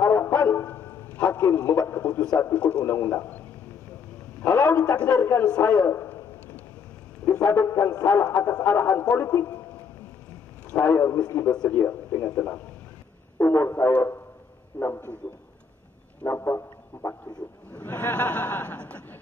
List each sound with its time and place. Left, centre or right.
0.0 s brass instrument: left
1.1 s a sound: centre
1.7 s speech: left
2.0 s a man's voice: centre
4.5 s speech: left
4.9 s a man's voice: centre
7.3 s a man's voice: left
10.7 s a man's voice: left
12.4 s a man's voice: left
13.4 s a man's voice: left
16.3 s music: left
17.7 s a man's voice: left